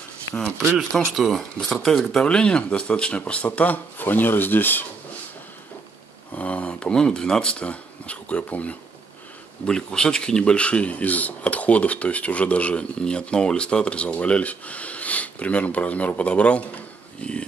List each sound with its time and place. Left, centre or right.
0.7 s speech: centre; by 4.8 s left
6.3 s speech: left
9.7 s speech: centre